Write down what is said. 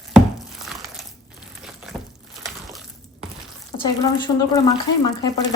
আচ্ছা, এগুলো আমি সুন্দর করে মাখাই, মাখাই পরে।